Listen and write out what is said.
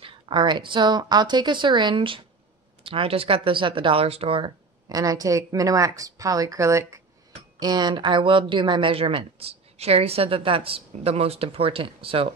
Alright, so I'll take a syringe. I just got this at the dollar store. And I take Minwax Polycrylic, and I will do my measurements. Sherry said that that's the most important, so